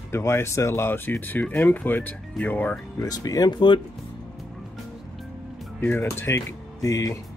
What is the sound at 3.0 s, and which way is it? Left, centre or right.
Speech, left.